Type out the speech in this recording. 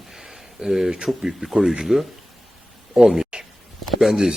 çok büyük bir koruyuculuğu olmuyor. Ben de.